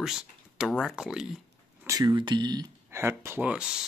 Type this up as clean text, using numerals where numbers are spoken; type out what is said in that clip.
Directly to the Head Plus.